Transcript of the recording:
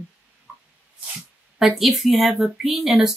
But if you have a pin and a